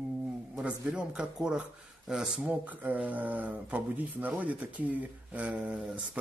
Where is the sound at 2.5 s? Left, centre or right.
Right.